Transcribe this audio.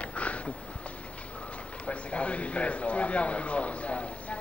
Queste cose di presto. Ci vediamo di nuovo.